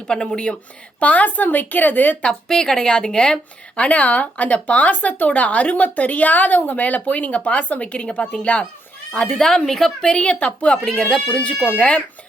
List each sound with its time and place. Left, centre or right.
0.1 s a woman's voice: centre
0.9 s speech: left
2.2 s a woman's voice: centre
3.8 s a woman's voice: left; by 9.9 s centre
10.0 s speech: left
10.8 s a woman's voice: centre
11.3 s speech: left